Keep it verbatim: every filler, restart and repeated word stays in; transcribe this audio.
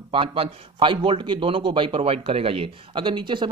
पाँच पाँच five volt के दोनों को भाई प्रोवाइड करेगा ये। अगर नीचे से।